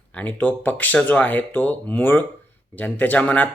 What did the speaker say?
आणि तो पक्ष जो आहे तो मूळ जनतेच्या मनात.